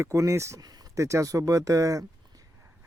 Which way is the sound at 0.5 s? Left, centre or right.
Right.